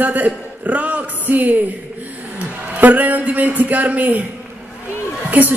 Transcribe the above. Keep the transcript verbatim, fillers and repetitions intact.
Roxy, vorrei non dimenticarmi che succede.